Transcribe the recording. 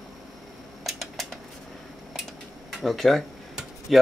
Okay. Yeah,